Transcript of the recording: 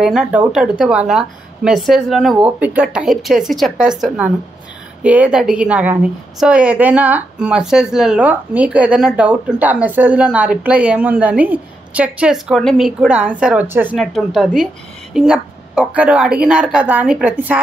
ఎవరైనా డౌట్ అడిగితే వాళ్ళ మెసేజ్లోనే ఓపిక్గా టైప్ చేసి చెప్పేస్తున్నాను, ఏది అడిగినా కానీ. సో ఏదైనా మెసేజ్లలో మీకు ఏదైనా డౌట్ ఉంటే ఆ మెసేజ్లో నా రిప్లై ఏముందని చెక్ చేసుకోండి, మీకు కూడా ఆన్సర్ వచ్చేసినట్టు ఉంటుంది. ఇంకా ఒక్కరు అడిగినారు కదా అని ప్రతిసారి.